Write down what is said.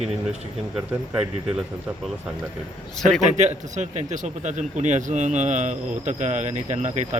Investigation करते आणि काय डिटेल असेल तर आपल्याला सांगण्यात येईल. सर, त्यांच्यासोबत अजून कोणी अजून होतं का आणि त्यांना काही?